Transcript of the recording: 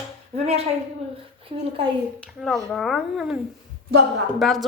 Wymieszaj chwilkę i... Dobra. Dobra. Bardzo.